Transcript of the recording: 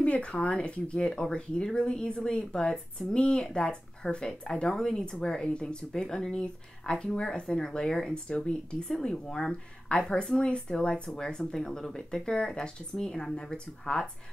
Be a con if you get overheated really easily, but to me, that's perfect. I don't really need to wear anything too big underneath. I can wear a thinner layer and still be decently warm. I personally still like to wear something a little bit thicker. That's just me, and I'm never too hot.